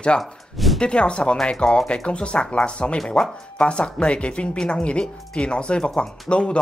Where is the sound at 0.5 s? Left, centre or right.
Centre.